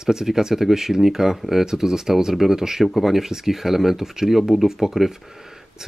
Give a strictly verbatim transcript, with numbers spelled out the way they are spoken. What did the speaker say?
Specyfikacja tego silnika, co tu zostało zrobione, to szkiełkowanie wszystkich elementów, czyli obudów, pokryw,